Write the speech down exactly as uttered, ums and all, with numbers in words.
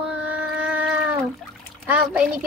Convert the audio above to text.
Wow, apa ini?